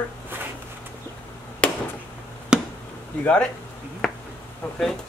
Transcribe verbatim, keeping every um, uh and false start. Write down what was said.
You got it? Mm-hmm. Okay.